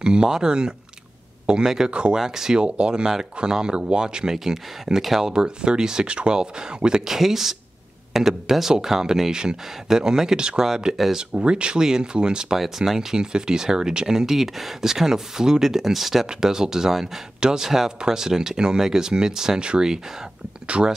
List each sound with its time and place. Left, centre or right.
0.0 s speech: right
2.1 s speech: centre
2.6 s speech: right; by 5.3 s centre
5.3 s speech: centre
7.1 s speech: centre
11.1 s speech: right
12.5 s speech: centre
16.3 s speech: centre